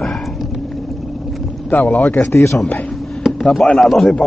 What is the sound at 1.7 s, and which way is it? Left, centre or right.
Speech, left.